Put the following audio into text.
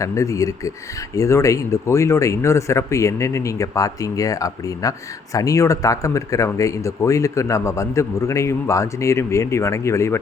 சன்னதி இருக்குது. இதோட இந்த கோயிலோட இன்னொரு சிறப்பு என்னென்னு நீங்கள் பார்த்தீங்க அப்படின்னா, சனியோட தாக்கம் இருக்கிறவங்க இந்த கோயிலுக்கு நம்ம வந்து முருகனையும் ஆஞ்சநேயரையும் வேண்டி வணங்கி வழிபட்டு.